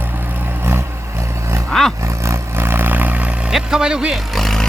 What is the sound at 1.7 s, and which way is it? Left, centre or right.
Roar, centre.